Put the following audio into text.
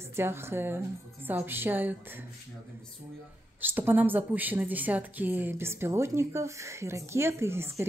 Новостях сообщают, что по нам запущены десятки беспилотников и ракет, и, скорее